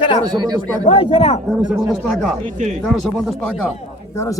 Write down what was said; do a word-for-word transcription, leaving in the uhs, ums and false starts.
তেরোশো পঞ্চাশ টাকা, তেরোশো পঞ্চাশ টাকা, তেরোশো পঞ্চাশ টাকা, তেরোশো।